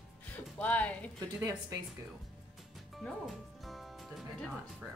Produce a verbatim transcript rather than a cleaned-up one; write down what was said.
Why? But do they have space goo? No. Then they're not for